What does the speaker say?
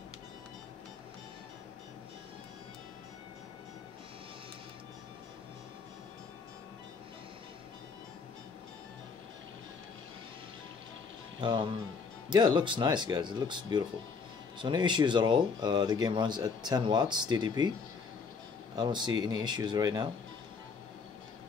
Yeah, it looks nice, guys. It looks beautiful. So no issues at all. The game runs at 10 watts TDP. I don't see any issues right now.